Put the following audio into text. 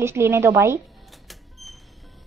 List लेने दो भाई।